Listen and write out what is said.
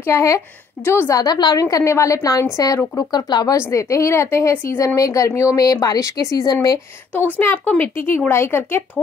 क्या है, जो ज़्यादा फ्लावरिंग करने वाले प्लांट्स हैं, रुक रुक कर फ्लावर्स देते ही रहते हैं सीज़न में, गर्मियों में, बारिश के सीज़न में, तो उसमें आपको मिट्टी की गुड़ाई करके।